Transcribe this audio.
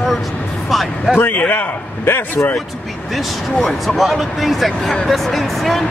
Purged with fire. Bring it out. That's right. It's going to be destroyed. So all the things that kept us in sin,